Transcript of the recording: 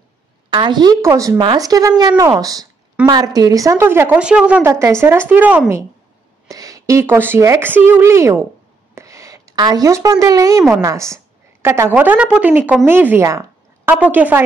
Άγιοι Κοσμάς και Δαμιανός μαρτύρησαν το 284 στη Ρώμη. 26 Ιουλίου. Άγιος Παντελεήμονας. Καταγόταν από την Νικομήδεια.